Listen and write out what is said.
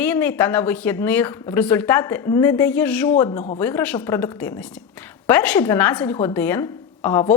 Та на вихідних в результаті не дає жодного виграшу в продуктивності. Перші 12 годин в